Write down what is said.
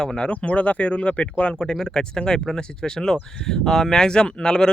ఉన్నారు. మూడో దఫా ఎరువులుగా పెట్టుకోవాలనుకుంటే మీరు ఖచ్చితంగా ఇప్పుడున్న సిచ్యువేషన్లో మ్యాక్సిమం 40